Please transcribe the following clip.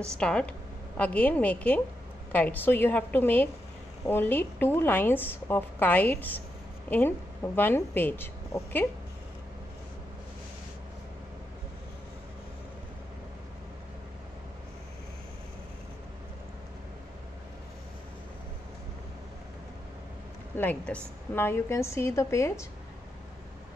Start again making kites. So you have to make only 2 lines of kites in one page. Okay. Like this. Now you can see the page.